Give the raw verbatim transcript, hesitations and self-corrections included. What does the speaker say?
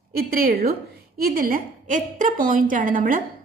ഇത്രയേ ഉള്ളൂ. ഇതിൽ എത്ര പോയിന്റാണ് നമ്മൾ